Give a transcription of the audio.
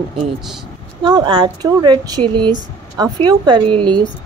each. Now add 2 red chilies, a few curry leaves.